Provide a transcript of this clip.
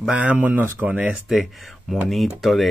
Vámonos con este monito de